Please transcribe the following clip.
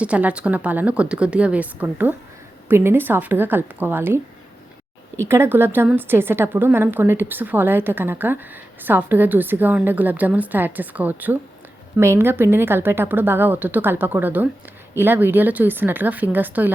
చల్లార్చుకున్న పాలను కొద్ది కొద్దిగా వేసుకుంటూ పిండిని సాఫ్ట్గా కలుపుకోవాలి. ఇక్కడ గులాబ్ జామున్స్ చేసేటప్పుడు మనం కొన్ని టిప్స్ ఫాలో అయితే కనుక సాఫ్ట్గా జ్యూసీగా ఉండే గులాబ్ జామున్స్ తయారు చేసుకోవచ్చు. మెయిన్గా పిండిని కలిపేటప్పుడు బాగా ఒత్తుతూ కలపకూడదు. ఇలా వీడియోలో చూపిస్తున్నట్లుగా ఫింగర్స్తో ఇలా.